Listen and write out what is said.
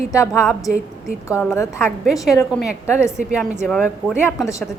তিতা ভাব যেই তিত করলাতে থাকবে সেরকমই একটা রেসিপি আমি যেভাবে করি আপনাদের সাথে।